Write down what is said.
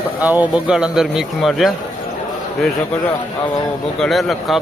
આવો બગાડ અંદર મિક્સમાં છે, જોઈ શકો છો. આવો આવો બગાડ એટલે.